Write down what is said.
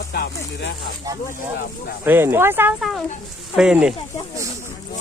เพลนนี่ โอ้ยเศร้าเศร้า เพลนนี่